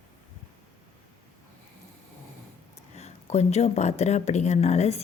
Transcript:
கொஞ்சம் பாத்திரம் அப்படிங்கிறனால.